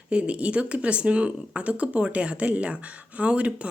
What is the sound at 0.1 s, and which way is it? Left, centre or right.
A woman's voice, right.